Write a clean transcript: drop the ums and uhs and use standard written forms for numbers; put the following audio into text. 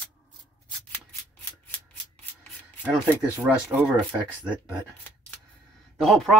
I don't think this rust over affects it, but the whole problem.